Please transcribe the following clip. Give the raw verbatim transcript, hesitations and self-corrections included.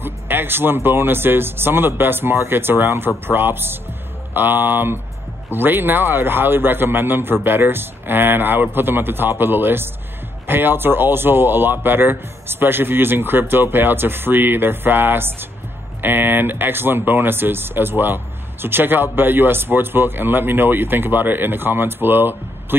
Excellent bonuses, some of the best markets around for props. Um, right now, I would highly recommend them for bettors, and I would put them at the top of the list. Payouts are also a lot better, especially if you're using crypto. Payouts are free, they're fast, and excellent bonuses as well. So check out BetUS Sportsbook and let me know what you think about it in the comments below.